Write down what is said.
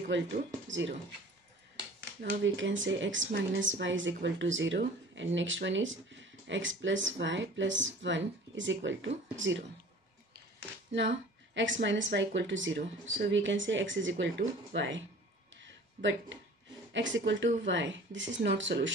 Equal to 0. Now we can say x minus y is equal to 0 and next one is x plus y plus 1 is equal to 0. Now x minus y equal to 0, so we can say x is equal to y, but x equal to y, this is not solution.